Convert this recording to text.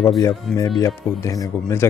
में भी आपको देखने को मिल सकता।